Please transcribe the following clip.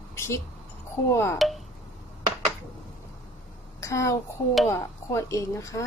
พริกคั่ว ข้าวคั่ว คั่วเองนะคะ